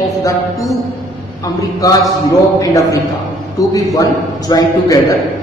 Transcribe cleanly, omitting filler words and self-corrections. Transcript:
Of the two Americas, Europe and Africa, to be one joined together.